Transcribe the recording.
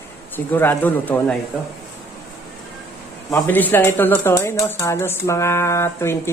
Sigurado luto na ito. Mabilis lang ito lutuin, no? Halos mga 20